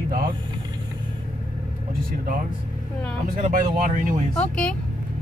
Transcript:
Dog? Don't you see the dogs? No. I'm just gonna buy the water anyways. Okay.